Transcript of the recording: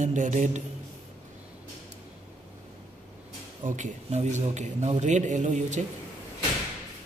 And red. Okay, now is okay. Now red, yellow, you check.